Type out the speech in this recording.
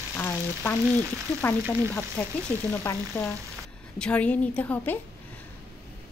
আর পানি একটু পানি পানি ভাব থাকে, সেই জন্য পানিটা ঝরিয়ে নিতে হবে।